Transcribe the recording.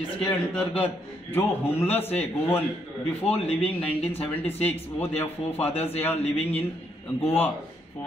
जिसके अंतर्गत जो होमलेस है Goan before living 1976, वो their forefathers are living in Goa.